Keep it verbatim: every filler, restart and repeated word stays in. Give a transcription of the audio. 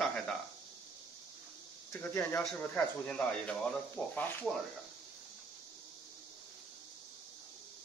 还大。这个店家是不是太粗心大意了？把我的货发错了这个。